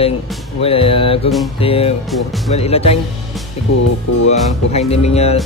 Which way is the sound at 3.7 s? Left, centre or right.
Left.